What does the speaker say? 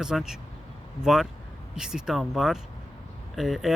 Kazanç var, istihdam var. Eğer